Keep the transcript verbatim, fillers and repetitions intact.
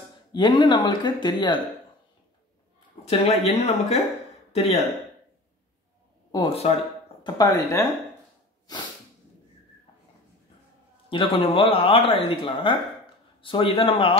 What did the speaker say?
என்ன நம்மளுக்கு தெரியாது, சரிங்களா? என்ன நமக்கு தெரியாது. ஓ சாரி, தப்பாக எழுதிட்டேன். இதை கொஞ்சம் முதல்ல ஆர்டராக எழுதிக்கலாம். ஸோ இதை நம்ம